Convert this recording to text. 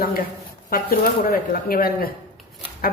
10 ரூபா கூட வைக்கலாம். இங்கே பாருங்க.